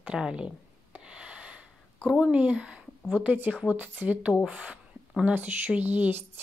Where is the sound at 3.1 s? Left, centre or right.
Right.